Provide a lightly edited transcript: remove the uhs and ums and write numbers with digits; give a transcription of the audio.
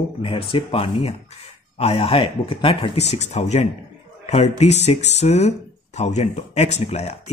नहर से पानी आया है वो कितना है? 36,000, 36,000। तो एक्स निकलाया।